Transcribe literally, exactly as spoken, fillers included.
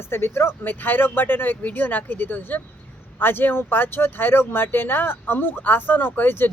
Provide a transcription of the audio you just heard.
નમસ્તે મિત્રો, મેં થાઇરોઇડ માટેનો એક વિડીયો નાખી દીધો છે. આજે હું પાછો થાઇરોઇડ માટેના અમુક આસનો કહીશ જે.